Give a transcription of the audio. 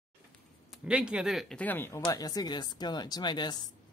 元気が出る絵手紙、大場康之です。今日の一枚です。